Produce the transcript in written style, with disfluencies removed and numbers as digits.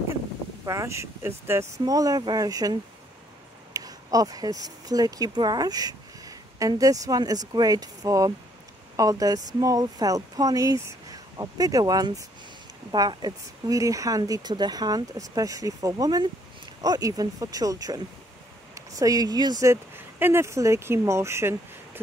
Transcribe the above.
Second brush is the smaller version of his flicky brush, and this one is great for all the small felt ponies or bigger ones, but it's really handy to the hand, especially for women or even for children. So you use it in a flicky motion to